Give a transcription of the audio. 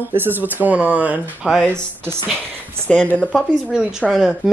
This is what's going on. Pie's just standing. The puppy's really trying to